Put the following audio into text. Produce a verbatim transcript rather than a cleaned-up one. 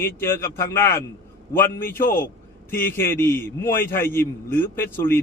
นี้เจอกับทางด้าน วันมีโชค ที เค ดี มวยไทยยิม หรือเพชรสุรินทร์